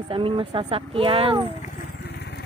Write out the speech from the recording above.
Sa aming masasakyan.